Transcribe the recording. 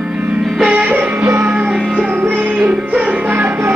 Man, it sounds to me just like a